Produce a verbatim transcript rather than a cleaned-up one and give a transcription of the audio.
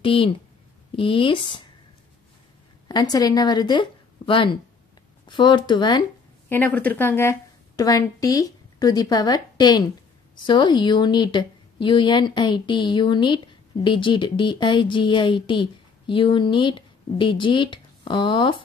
Fifteen is answer என்ன வருது? One. Fourth one என்ன கொடுத்துருக்காங்க? Twenty to the power ten. So unit, U N I T, unit digit, D I G I T, unit digit of.